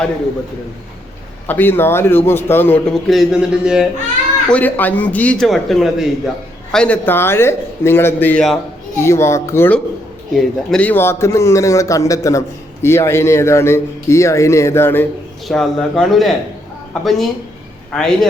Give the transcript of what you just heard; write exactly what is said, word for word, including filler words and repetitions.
രൂപത്തിലുണ്ട്. അപ്പൊ ഈ നാല് രൂപം ഉസ്താദ് നോട്ട് ബുക്കിൽ എഴുതുന്നിട്ടില്ലേ? ഒരു അഞ്ചീച്ച വട്ടങ്ങളത് എഴുതുക. അതിന്റെ താഴെ നിങ്ങൾ എന്ത് ചെയ്യുക? ഈ വാക്കുകളും എഴുതുക. എന്നിട്ട് ഈ വാക്കിൽ നിന്ന് ഇങ്ങനെ നിങ്ങൾ കണ്ടെത്തണം, ഈ അയന ഏതാണ്, ഈ അയന ഏതാണ്. ഇൻഷാ അല്ലാ കാണൂലേ? അപ്പം ഇനി അയന.